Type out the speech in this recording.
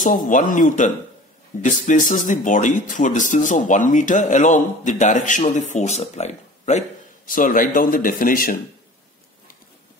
Of 1 Newton displaces the body through a distance of 1 meter along the direction of the force applied, right? So I'll write down the definition.